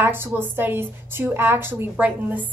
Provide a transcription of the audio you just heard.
Actual studies to actually brighten the